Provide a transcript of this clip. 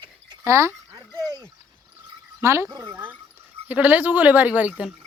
हा मालक, इकडे लयच उगवले बारीक बारीक तर.